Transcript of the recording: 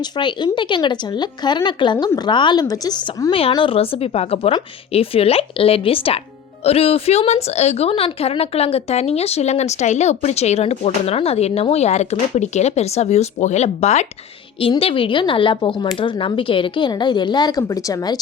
Fry. இன்றைக்கு எங்கட சேனலில் கருணக்கிழங்கும் இறாலும் வச்சு செம்மையான ஒரு ரெசிபி பார்க்க போகிறோம். If you like, let we start. ஒரு few months ago நான் கருணக்கிழங்கு தனியாக ஸ்ரீலங்கன் ஸ்டைலில் எப்படி செய்கிறேன்னு போட்டிருந்தேன். அது என்னமோ யாருக்குமே பிடிக்கல, பெருசாக வியூஸ் போகல. பட் இந்த வீடியோ நல்லா போகுமன்ற ஒரு நம்பிக்கை இருக்குது. ஏன்னா இது எல்லாருக்கும் பிடிச்ச மாதிரி.